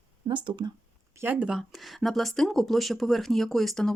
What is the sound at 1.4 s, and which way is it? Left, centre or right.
Speech, centre.